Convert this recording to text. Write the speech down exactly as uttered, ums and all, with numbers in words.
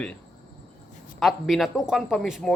At binatukan pa mismo.